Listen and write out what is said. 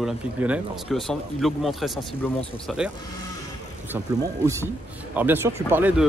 l'Olympique Lyonnais, parce qu'il augmenterait sensiblement son salaire, tout simplement aussi. Alors bien sûr, tu parlais de